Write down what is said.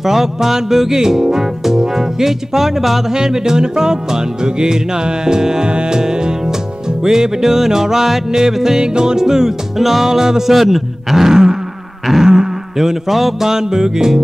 Frog Pond Boogie. Get your partner by the hand, we're doing the Frog Pond Boogie tonight. We were doing all right and everything going smooth, and all of a sudden, doing the Frog Pond Boogie.